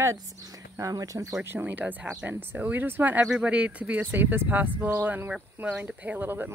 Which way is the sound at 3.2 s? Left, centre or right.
Centre.